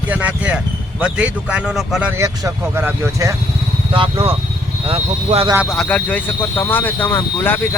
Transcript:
નાથે બધી દુકાનોનો કલર એક સરખો કરાવ્યો છે. તો આપનો ખૂબ ખૂબ આભાર. આપ આગળ જોઈ શકો, તમામે તમામ ગુલાબી.